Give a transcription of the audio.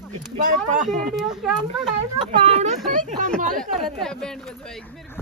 भाई वीडियो क्या बनाए ना पावणे पे कमाल करत है। बैंड बजवाएगी मेरे।